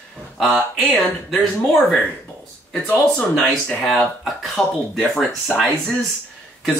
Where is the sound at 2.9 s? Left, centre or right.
Centre.